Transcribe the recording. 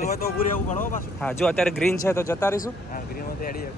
તો ઉભું રહેવું પડે હો પાછું. હા, જો અત્યારે ગ્રીન છે તો જતા રહીશું. હા, ગ્રીન હોય તો હેડી.